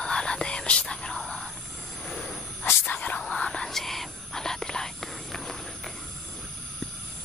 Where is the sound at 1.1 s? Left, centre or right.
Centre.